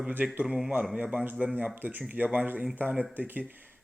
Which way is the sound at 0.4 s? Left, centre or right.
Centre.